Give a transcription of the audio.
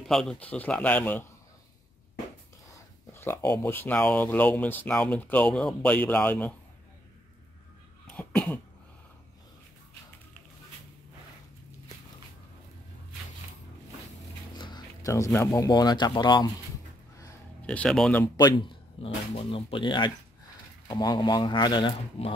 ផ្លូវស្លាកដែរមើលស្លាកអមួយស្នោដលងមានស្នោមានគោម3បណ្ដោយមើលចឹងសម្រាប់បងបងណាចាប់អារម្មណ៍ជាពិសេសបងនៅពេញហ្នឹងហើយបងនៅពេញនេះអាចកំងហើយដែរណា។